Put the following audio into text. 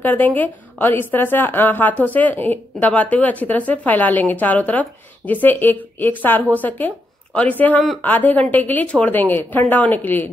कर देंगे और इस तरह से हाथों से दबाते हुए अच्छी तरह से फैला लेंगे चारों तरफ, जिसे एक सार हो सके। और इसे हम आधे घंटे के लिए छोड़ देंगे ठंडा होने के लिए।